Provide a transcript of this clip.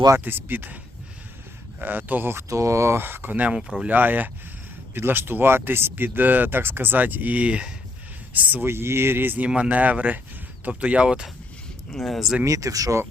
Під того, хто конем управляє, підлаштуватись під, так сказати, і свої різні маневри. Тобто я от замітив, що